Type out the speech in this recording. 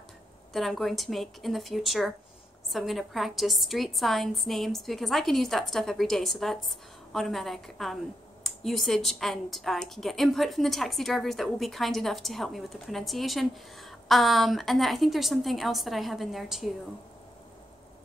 That I'm going to make in the future. So I'm going to practice street signs, names, because I can use that stuff every day, so that's automatic usage, and I can get input from the taxi drivers that will be kind enough to help me with the pronunciation. And then I think there's something else that I have in there too.